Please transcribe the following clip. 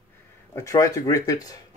I try to grip it.